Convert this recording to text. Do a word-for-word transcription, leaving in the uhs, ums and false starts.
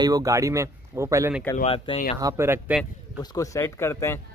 वो गाड़ी में, वो पहले निकलवाते हैं, यहाँ पे रखते हैं, उसको सेट करते हैं।